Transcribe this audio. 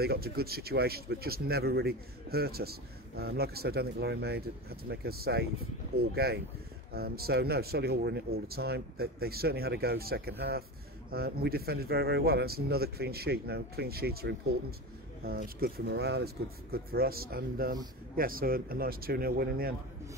They got to good situations, but just never really hurt us. Like I said, I don't think Laurie May had to make a save all game. So no, Solihull were in it all the time. They certainly had a go second half, and we defended very, very well. And it's another clean sheet. Now, clean sheets are important. It's good for morale. It's good for us. And yeah, so a nice 2-0 win in the end.